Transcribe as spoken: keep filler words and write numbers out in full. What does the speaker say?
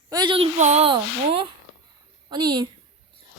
왜 저기 봐, 어? 아니.